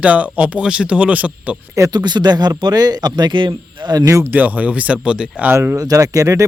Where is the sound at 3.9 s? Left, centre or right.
Right.